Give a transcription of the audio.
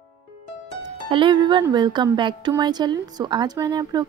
Hello everyone, welcome back to my channel. So आज मैंने आप लोग